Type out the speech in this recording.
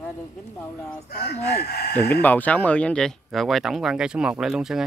Đường kính bầu là 60. Đường kính bầu 60 nha anh chị. Rồi quay tổng quan cây số 1 lại luôn Sơn ơi.